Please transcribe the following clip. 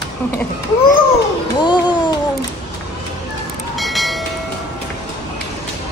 Ooh.